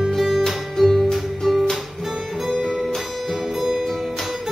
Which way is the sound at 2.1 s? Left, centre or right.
Centre.